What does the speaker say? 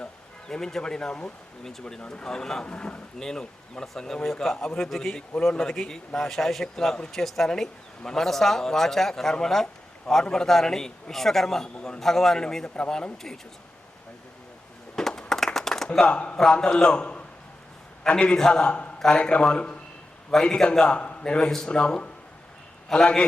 నియమించబడినాము. నియమించబడినాను. కావున నేను మన సంఘం యొక్క అభివృద్ధికి, కులోన్నతికి నా శాయశక్తులా కృషి చేస్తానని, మనస వాచ కర్మణ పాటుపడతానని విశ్వకర్మ భగవానుని మీద ప్రమాణం చేయుచున్నాను. యొక్క ప్రాంతంలో అన్ని విధాల కార్యక్రమాలు వైదికంగా నిర్వహిస్తున్నాము. అలాగే.